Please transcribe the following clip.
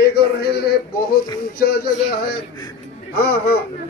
Tiger हिल है, बहुत ऊंचा जगह है। हाँ, हाँ।